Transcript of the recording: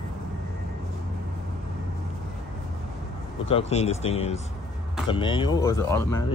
Look how clean this thing is. It's a manual or is it automatic?